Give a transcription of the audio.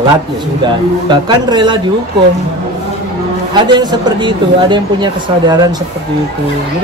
Telat ya sudah, bahkan rela dihukum. Ada yang seperti itu, ada yang punya kesadaran seperti itu.